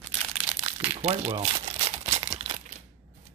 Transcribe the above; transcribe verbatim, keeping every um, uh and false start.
Did quite well.